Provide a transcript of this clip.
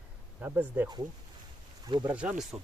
Na bezdechu wyobrażamy sobie,